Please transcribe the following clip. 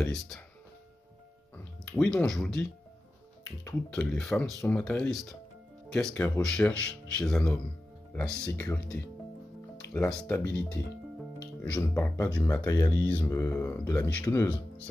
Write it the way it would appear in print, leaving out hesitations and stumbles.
Oui, non, je vous le dis. Toutes les femmes sont matérialistes. Qu'est-ce qu'elles recherchent chez un homme? La sécurité, la stabilité. Je ne parle pas du matérialisme de la michetonneuse.